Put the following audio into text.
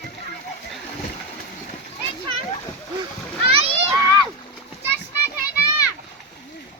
आई, चष्मा घे ना.